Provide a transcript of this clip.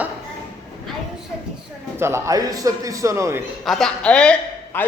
आयुष सतीश सोनवणे. चला, आयुष सतीश सोनवणे. आता.